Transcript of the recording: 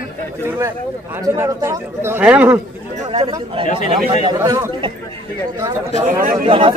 ᱦᱮᱸ ᱢᱟ᱾